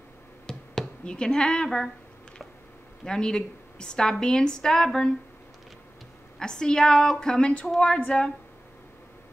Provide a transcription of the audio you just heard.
You can have her. Y'all need to stop being stubborn. I see y'all coming towards her.